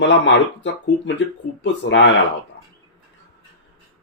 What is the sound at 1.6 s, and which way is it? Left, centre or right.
Speech, left.